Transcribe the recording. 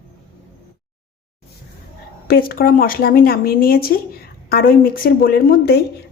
Paste করা মশলা আমি নামিয়ে নিয়েছি। আর ওই মিক্সির বোলের মধ্যেই